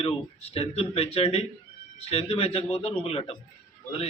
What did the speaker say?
మీరు స్ట్రెంత్ని పెంచండి. స్ట్రెంత్ పెంచకపోతే రూములు కట్టము. మొదలు.